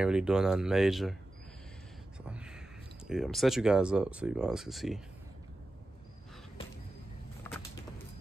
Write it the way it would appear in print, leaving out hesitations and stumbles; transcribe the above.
Ain't really doing nothing major. So yeah, I'm gonna set you guys up so you guys can see.